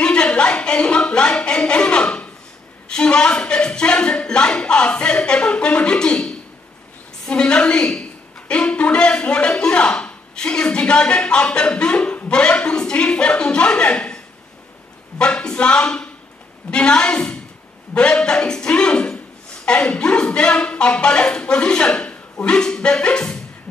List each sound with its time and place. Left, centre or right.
0.0 s a woman's voice: centre